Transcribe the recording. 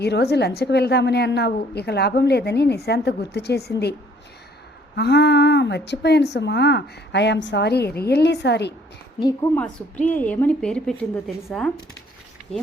ఈరోజు లంచ్కి వెళ్దామని అన్నావు, ఇక లాభం లేదని నిశాంత గుర్తు చేసింది. మర్చిపోయాను సుమా, I am sorry, really sorry. నీకు మా సుప్రియ ఏమని పేరు పెట్టిందో తెలుసా?